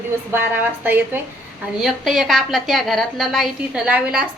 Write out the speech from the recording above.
दिवस 12 वाजता येतोय आणि एक तर एक आपला त्या घरातला लाईट इथं लावेला.